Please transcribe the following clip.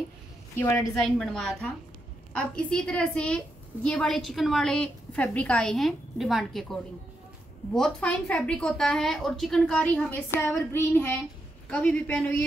ये वाला डिजाइन बनवाया था। अब इसी तरह से ये वाले चिकन वाले फैब्रिक आए हैं डिमांड के अकॉर्डिंग। बहुत फाइन फैब्रिक होता है और चिकनकारी हमेशा एवरग्रीन है, कभी भी पहनो। ये।